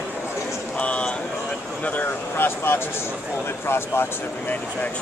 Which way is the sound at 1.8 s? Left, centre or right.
Left.